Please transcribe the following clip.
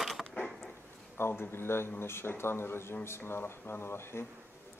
Euzu billahi mineşşeytanirracim. Bismillahirrahmanirrahim.